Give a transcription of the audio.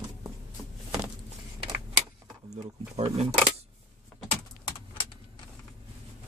Little compartments.